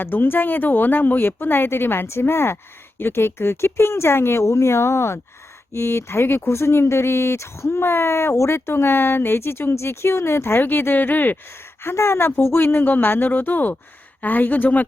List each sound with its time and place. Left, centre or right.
0.0 s speech: left
10.6 s speech: left
11.8 s speech: left